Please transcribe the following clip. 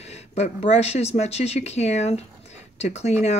But brush as much as you can to clean out.